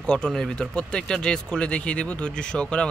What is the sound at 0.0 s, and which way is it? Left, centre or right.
Speech, centre.